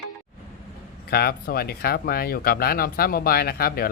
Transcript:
ครับ สวัสดีครับ มาอยู่กับร้านออมทรัพย์โมบายนะครับ เดี๋ยว